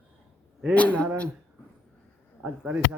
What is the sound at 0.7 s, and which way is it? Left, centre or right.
Speech, centre.